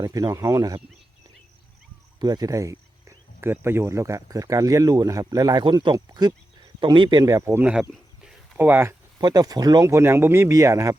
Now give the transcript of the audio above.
พี่น้องเฮานะครับ เพื่อจะได้ เกิดประโยชน์แล้วก็เกิดการเรียนรู้นะครับ หลายๆคนต้องมีเป็นแบบผมนะครับ เพราะว่าพอจะฝนลงฝนอย่างบ่มีเบี้ยนะครับ